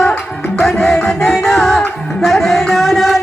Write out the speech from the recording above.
தன்னே நன்னே நா தன்னே நானா.